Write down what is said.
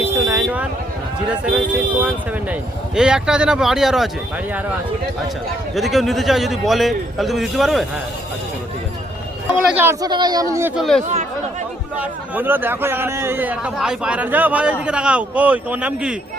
6291076179। এই একটা আছে না বাড়ি আরো আছে? বাড়ি আরো আছে। আচ্ছা, যদি কেউ নিতে চায়, যদি বলে, তাহলে তুমি দিতে পারবে? হ্যাঁ। আচ্ছা চলো, ঠিক আছে। বলেছে 800 টাকায় আমি নিয়ে চলে এসেছি। বন্ধুরা দেখো, এখানে এই একটা ভাই পায়রা। যাও ভাই, এদিকে তাকাও। কই, তোমার নাম কি?